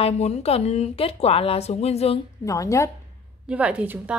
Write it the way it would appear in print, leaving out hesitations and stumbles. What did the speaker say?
Bài muốn cần kết quả là số nguyên dương nhỏ nhất. Như vậy thì chúng ta